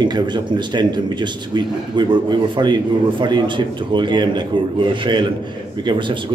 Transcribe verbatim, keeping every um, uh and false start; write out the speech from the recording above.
I was up in the stand and we just we, we were we were following we were following Tip the whole game, like we were, we were trailing. We gave ourselves a good.